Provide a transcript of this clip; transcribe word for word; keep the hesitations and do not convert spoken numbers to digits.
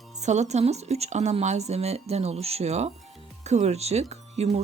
Salatamız üç ana malzemeden oluşuyor. Kıvırcık, yumurta.